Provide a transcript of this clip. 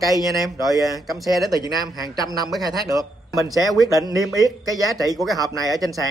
Cây nha anh em, rồi căm xe đến từ Việt Nam hàng trăm năm mới khai thác được. Mình sẽ quyết định niêm yết cái giá trị của cái hộp này ở trên sàn.